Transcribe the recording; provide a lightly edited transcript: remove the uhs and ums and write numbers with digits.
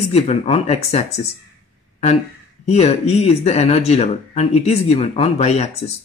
Is given on x-axis, and here E is the energy level and it is given on y-axis.